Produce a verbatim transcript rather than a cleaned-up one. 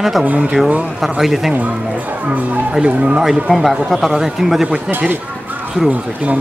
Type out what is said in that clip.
त हुनुहुन्थ्यो, तर अहिले चाहिँ हुनुहुन्न, अहिले हुनुहुन्न, अहिले कम भएको छ। तर चाहिँ तिन बजेपछि चाहिँ फेरि सुरु हुन्छ, किनभने।